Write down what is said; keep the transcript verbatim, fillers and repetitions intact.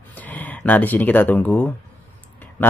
Nah, di sini kita tunggu. Nah,